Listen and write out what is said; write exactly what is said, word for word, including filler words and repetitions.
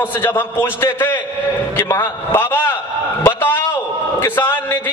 से जब हम पूछते थे कि बाबा बताओ किसान निधि।